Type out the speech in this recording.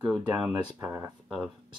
go down this path of